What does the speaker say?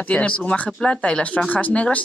Tiene el plumaje plata y las franjas negras.